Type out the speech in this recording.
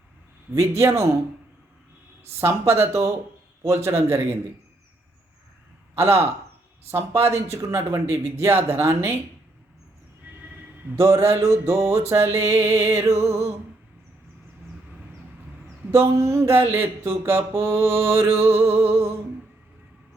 విద్యను సంపదతో పోల్చడం జరిగింది. అలా సంపాదించుకున్నటువంటి విద్యాధనాన్ని దొరలు దోచలేరు, దొంగలెత్తుకపోరు.